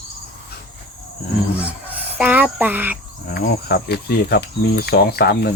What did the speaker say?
3 บาท เอาครับ FC ครับมี231